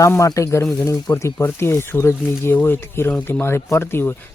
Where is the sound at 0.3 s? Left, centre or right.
Left.